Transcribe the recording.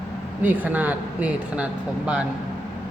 นี่ขนาดผมบาน